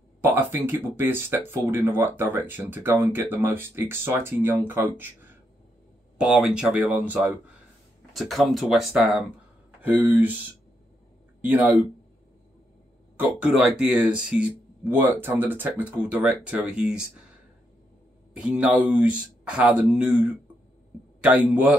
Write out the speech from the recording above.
But I think it would be a step forward in the right direction to go and get the most exciting young coach, barring Xabi Alonso, to come to West Ham, who's, you know, got good ideas. He's worked under the technical director. He knows how the new game works.